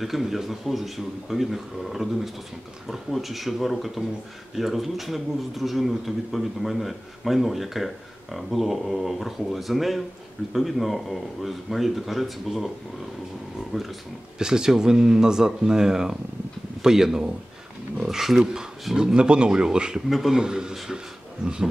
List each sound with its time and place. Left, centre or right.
0.0 s a man's voice: centre
4.0 s speech: right
4.6 s a man's voice: centre
14.4 s speech: centre
20.1 s a man's voice: centre
20.3 s speech: centre
20.7 s a man's voice: centre